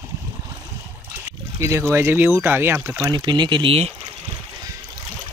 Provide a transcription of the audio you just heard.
ये देखो भाई जब ये ऊँट आ गए यहाँ पे पानी पीने के लिए।